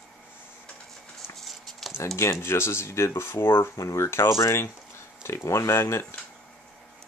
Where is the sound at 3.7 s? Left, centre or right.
Left.